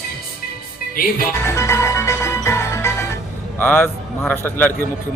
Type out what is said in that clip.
आज महाराष्ट्राचे लाडके मुख्यमंत्री.